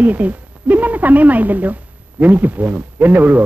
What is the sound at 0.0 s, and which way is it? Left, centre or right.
A man's voice, right.